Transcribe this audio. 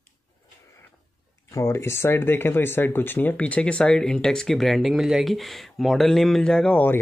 और इस साइड देखें तो इस साइड कुछ नहीं है। पीछे की साइड इंटेक्स की ब्रांडिंग मिल जाएगी, मॉडल नेम मिल जाएगा और।